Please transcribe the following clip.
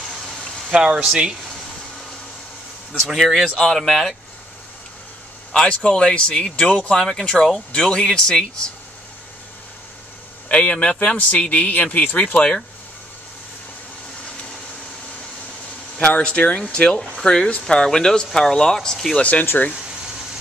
Power seat. This one here is automatic. Ice cold AC, dual climate control, dual heated seats, AM, FM, CD, MP3 player, power steering, tilt, cruise, power windows, power locks, keyless entry.